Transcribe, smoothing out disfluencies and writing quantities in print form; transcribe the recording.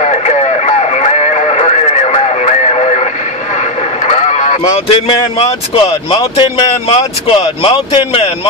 Cat, Mountain Man, West Virginia, Mountain Man waving. Mountain Man Mod Squad, Mountain Man Mod Squad, Mountain Man.